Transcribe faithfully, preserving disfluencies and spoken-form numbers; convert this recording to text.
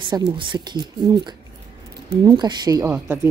Essa moça aqui, nunca, nunca achei, ó, tá vindo.